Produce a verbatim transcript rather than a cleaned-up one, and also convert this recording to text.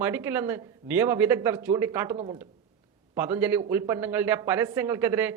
മടിക്കില്ലെന്ന് നിയമവിദഗ്ധർ ചൂണ്ടിക്കാട്ടുന്നുമുണ്ട്. പതഞ്ജലി ഉൽപ്പന്നങ്ങളുടെ പരസ്യങ്ങൾക്കെതിരെ.